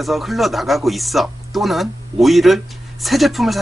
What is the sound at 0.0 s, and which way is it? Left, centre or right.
Speech, centre.